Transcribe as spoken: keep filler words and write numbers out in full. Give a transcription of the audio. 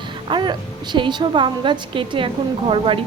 আর সেই সব আম গাছ কেটে এখন ঘর বাড়ি।